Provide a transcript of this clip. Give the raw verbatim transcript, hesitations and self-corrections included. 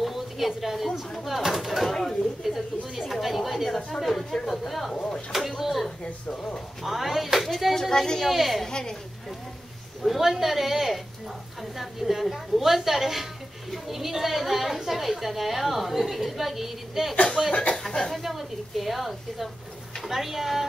로드게즈라는 친구가 왔어요. 그래서 그분이 잠깐 이거에 대해서 설명을 할 거고요. 그리고 아이, 세자의 선생님 오월 달에 감사합니다. 오월 달에 이민자의 날 행사가 있잖아요. 여기 일 박 이 일인데 그거에 대해서 자세히 설명을 드릴게요. 그래서 마리아.